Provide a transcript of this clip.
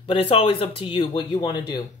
But it's always up to you what you want to do.